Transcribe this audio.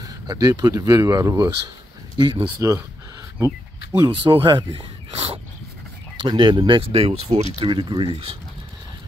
I did put the video out of us eating and stuff. We were so happy. And then the next day was 43 degrees.